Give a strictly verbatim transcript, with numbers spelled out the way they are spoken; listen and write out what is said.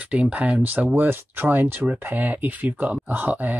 fifteen pounds, so worth trying to repair if you've got a hot air.